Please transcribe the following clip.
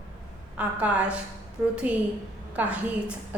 आकाश, पृथ्वी काहीच.